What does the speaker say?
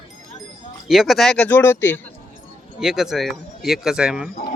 एकच आहे का जोड होते? एकच आहे, एकच आहे म्हणून.